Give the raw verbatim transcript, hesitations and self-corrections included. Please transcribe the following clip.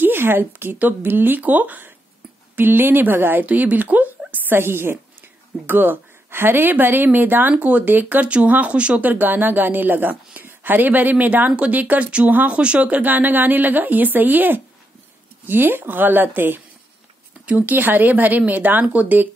की हेल्प की, तो बिल्ली को पिल्ले ने भगाए, तो ये बिल्कुल सही है। ग, हरे भरे मैदान को देखकर चूहा खुश होकर गाना गाने लगा। हरे भरे मैदान को देखकर चूहा खुश होकर गाना गाने लगा, ये सही है? ये गलत है, क्योंकि हरे भरे मैदान को देख।